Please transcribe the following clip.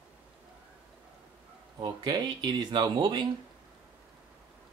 Okay, it is now moving.